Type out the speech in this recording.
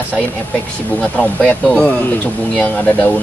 Rasain efek si bunga trompet tuh, kecubung yang ada daun.